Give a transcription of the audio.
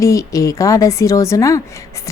ఏకాదశి రోజున.